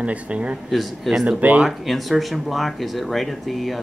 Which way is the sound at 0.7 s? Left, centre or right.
Centre.